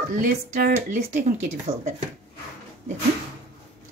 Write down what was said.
লেসটা এখন কেটে ফেলবেন। দেখুন।